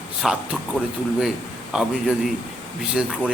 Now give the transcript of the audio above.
সার্থক করে তুলবে। আপনি যদি বিশেষ করে।